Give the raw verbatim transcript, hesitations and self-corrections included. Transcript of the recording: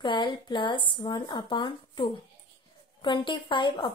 Twelve plus one upon two, twenty five.